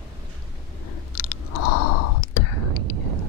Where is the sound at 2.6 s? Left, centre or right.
Right.